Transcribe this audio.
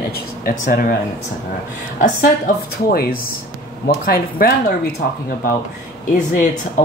Etc. and etc. A set of toys. What kind of brand are we talking about? Is it a